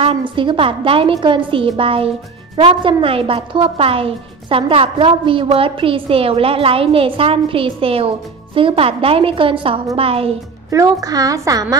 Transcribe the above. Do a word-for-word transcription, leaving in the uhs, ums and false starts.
ซื้อบัตรได้ไม่เกิน สี่ ใบ รอบจำหน่ายบัตรทั่วไปสำหรับรอบ Weverse Presale และ Live Nation Presale ซื้อบัตรได้ไม่เกิน สอง ใบ ลูกค้าสามารถ